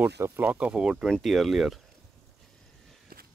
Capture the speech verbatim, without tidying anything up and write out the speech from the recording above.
A flock of about twenty earlier.